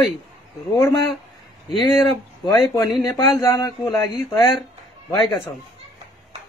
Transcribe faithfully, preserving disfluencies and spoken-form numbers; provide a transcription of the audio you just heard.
रोडमा हिँडेर भए पनि नेपाल जानको लागि तयार भएका छन्।